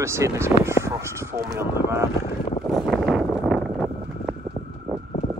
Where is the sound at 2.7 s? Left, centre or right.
Centre.